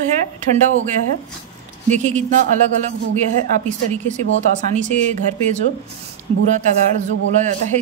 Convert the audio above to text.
है ठंडा हो गया है, देखिए कितना अलग अलग हो गया है। आप इस तरीके से बहुत आसानी से घर पे जो बूरा तगाड़ जो बोला जाता है।